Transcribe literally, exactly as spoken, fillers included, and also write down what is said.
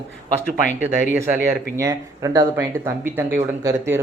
First point தைரியசாலியாக இருப்பீங்க. ரெண்டாவது point தம்பி தங்கையுடன் கருத்து.